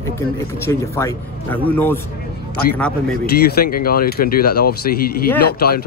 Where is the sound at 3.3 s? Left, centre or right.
Left.